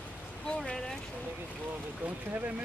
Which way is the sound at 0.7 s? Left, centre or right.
Centre.